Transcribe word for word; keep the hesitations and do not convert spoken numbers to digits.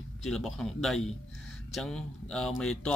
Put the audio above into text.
ជារបស់ក្នុងដី។ អញ្ចឹងមេត